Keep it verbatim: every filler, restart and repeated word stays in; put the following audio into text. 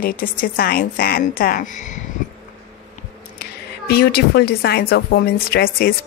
Latest designs and uh, beautiful designs of women's dresses.